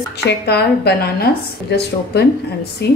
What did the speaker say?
Check our bananas. Just open and see.